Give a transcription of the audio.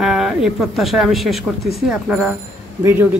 এই প্রত্যাশায় আমি শেষ করতেছি। আপনারা ভিডিওটি।